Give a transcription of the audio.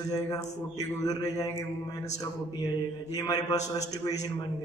हो जाएगा, 40 को उधर ले जाएंगे, वो माइनस का 40 आ जाएगा। ये हमारे पास फर्स्ट इक्वेशन बन गई।